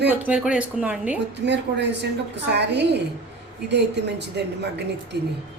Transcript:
కొత్తిమీర కూడా వేసుకుందాం అండి. కొత్తిమీర కూడా వేసండి. ఒక్కసారి ఇదైతే మంచిదండి మగ్గనెత్తిని.